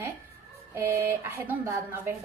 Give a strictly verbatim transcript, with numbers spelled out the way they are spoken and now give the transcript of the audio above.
É, arredondado, na verdade.